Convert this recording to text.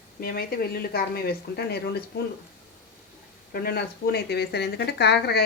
మేమైతే వెల్లుల్లి కారమే వేసుకుంటాం. నేను 2 స్పూన్లు, 2.5 స్పూన్ అయితే వేసాను. ఎందుకంటే కాకరకాయ.